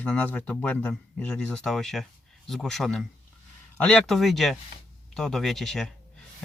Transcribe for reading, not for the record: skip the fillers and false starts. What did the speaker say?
Można nazwać to błędem, jeżeli zostało się zgłoszonym. Ale jak to wyjdzie, to dowiecie się.